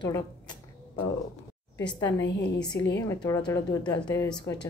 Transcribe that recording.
थोड़ा पिसता नहीं है, इसीलिए मैं थोड़ा थोड़ा दूध डालते हुए इसको अच्छा।